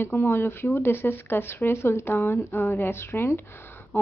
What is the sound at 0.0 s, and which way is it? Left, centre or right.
Speech, left.